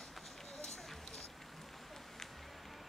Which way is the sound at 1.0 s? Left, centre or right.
Centre.